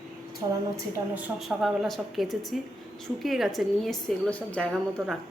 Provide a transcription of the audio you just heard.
ছড়ানো ছিটানো সব সকালবেলা সব কেচেছি, শুকিয়ে গেছে, নিয়ে এসছি, এগুলো সব জায়গা মতো রাখতে।